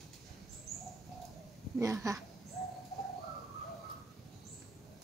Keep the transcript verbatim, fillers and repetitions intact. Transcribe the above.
เนี่ยค่ะ